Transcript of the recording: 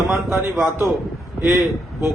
સમાનતાની વાતો એ.